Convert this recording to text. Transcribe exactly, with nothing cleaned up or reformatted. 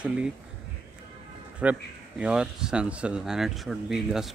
Actually trip your senses, and it should be just.